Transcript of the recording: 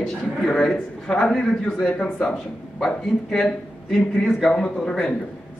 HTP rates hardly reduce their consumption, but it can increase governmental revenue.